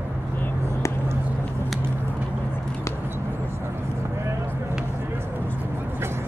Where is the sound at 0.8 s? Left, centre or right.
Left.